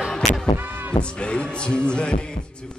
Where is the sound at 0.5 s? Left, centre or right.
Right.